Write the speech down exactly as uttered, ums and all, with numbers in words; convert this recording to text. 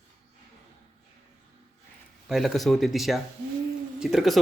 पहिला कसं होते दिशा, चित्र कसं.